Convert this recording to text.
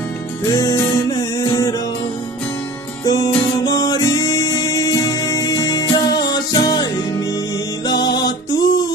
থেমে রয় তোমারই আশায় নীলা।